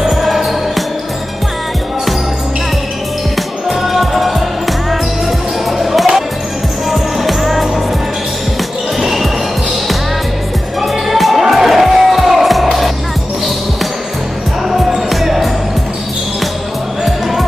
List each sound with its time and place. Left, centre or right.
0.1 s music: centre
3.3 s music: centre
5.7 s music: centre
9.0 s basketball bounce: centre
10.8 s music: centre
14.7 s music: centre
17.0 s music: centre